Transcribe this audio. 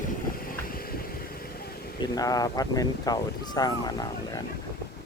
เป็นอพาร์ตเมนต์เก่าที่สร้างมานานแล้วเนี่ย